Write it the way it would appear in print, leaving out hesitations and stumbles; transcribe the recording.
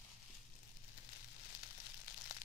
(no speech)